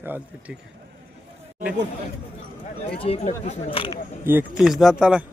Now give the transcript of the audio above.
चालते, ठीक आहे. याची 1,30,000. 31. दाताला?